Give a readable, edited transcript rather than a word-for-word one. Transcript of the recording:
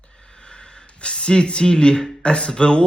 Всі цілі СВО.